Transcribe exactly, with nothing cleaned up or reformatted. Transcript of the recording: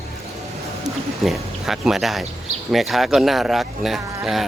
เนี่ยทักมาได้ แม่ค้าก็น่ารักนะอ่า